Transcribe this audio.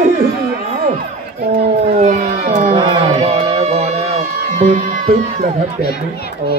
เอา โอ้ พอแล้วพอแล้ว มึนตึ๊บแล้วครับแบบนี้ โอ้